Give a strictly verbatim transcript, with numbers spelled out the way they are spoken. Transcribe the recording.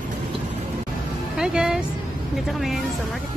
Hi guys! Dito kami ngayon sa Market.